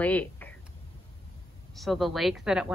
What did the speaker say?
Lake. So the lake that it went